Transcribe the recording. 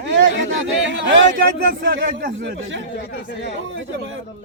এই যাইতেছে, যাইতেছে।